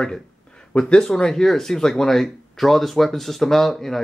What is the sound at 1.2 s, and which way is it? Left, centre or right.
Speech, centre.